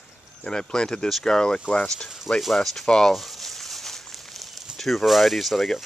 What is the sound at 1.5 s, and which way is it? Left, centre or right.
Speech, left.